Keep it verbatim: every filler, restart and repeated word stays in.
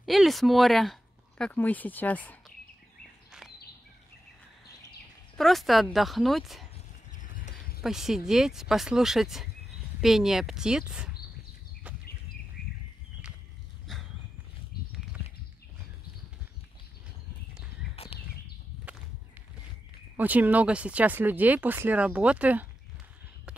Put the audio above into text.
Или с моря, как мы сейчас. Просто отдохнуть, посидеть, послушать пение птиц. Очень много сейчас людей после работы.